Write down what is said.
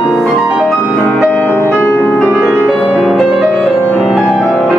(no speech)